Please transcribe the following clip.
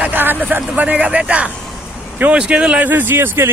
कहाँ लाइसेंस बनेगा बेटा? क्यों इसके लिए लाइसेंस चाहिए इसके लिए?